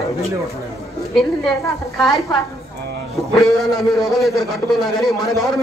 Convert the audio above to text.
Bill లేదు అసలు కారిపోతుంది. ఇప్పుడు ఎవరన్నా మీరు ఒకళ్ళు ఇద్దరు కట్టుకున్నా కానీ మన గవర్నమెంట్.